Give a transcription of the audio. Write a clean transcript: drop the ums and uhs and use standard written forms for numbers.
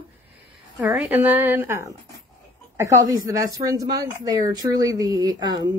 All right, and then I call these the best friends mugs. They are truly the